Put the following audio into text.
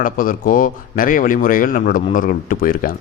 நடப்பதற்கோ நிறைய வழிமுறைகள் நம்மளோட முன்னோர்கள் விட்டு போயிருக்காங்க.